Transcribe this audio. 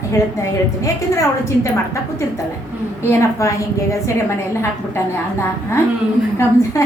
ಹೇಳ್ತೀನಿ. ಯಾಕೆಂದ್ರೆ ಅವಳು ಚಿಂತೆ ಮಾಡ್ತಾ ಕೂತಿರ್ತಾಳೆ, ಏನಪ್ಪ ಹಿಂಗೆ ಸೆರೆ ಮನೆಯಲ್ಲಿ ಹಾಕ್ಬಿಟ್ಟಾನೆ ಅಣ್ಣ.